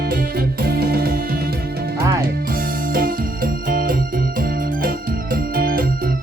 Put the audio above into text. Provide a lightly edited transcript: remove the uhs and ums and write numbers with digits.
ไป